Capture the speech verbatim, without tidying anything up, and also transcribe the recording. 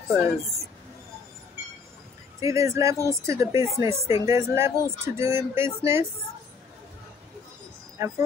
See, there's levels to the business thing. There's levels to doing business. And for